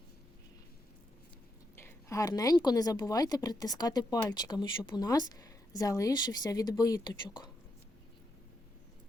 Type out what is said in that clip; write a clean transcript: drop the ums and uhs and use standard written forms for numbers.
Гарненько не забувайте притискати пальчиками, щоб у нас залишився відбиточок.